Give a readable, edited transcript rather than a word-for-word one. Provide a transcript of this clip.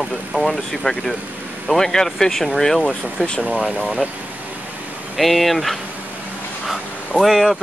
But I wanted to see if I could do it. I went and got a fishing reel with some fishing line on it, and way up.